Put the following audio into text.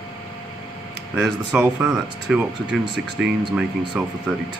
There's the sulfur, that's 2 oxygen 16s making sulfur 32.